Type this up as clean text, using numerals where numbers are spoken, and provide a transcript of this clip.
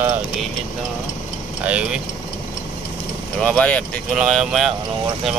Gilid ng highway. Pero mga buddy, update ko lang kayo mamaya. Anong oras tayo.